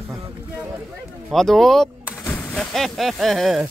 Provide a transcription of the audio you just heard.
Hadi hop.